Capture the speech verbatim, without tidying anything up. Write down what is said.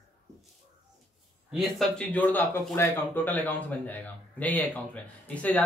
ये सब चीज जोड़ दो, आपका पूरा account total account बन जाएगा। यही है अकाउंट में, इससे ज्यादा।